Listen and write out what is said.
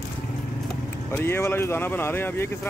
और ये वाला जो दाना बना रहे हैं अब ये किस तरह?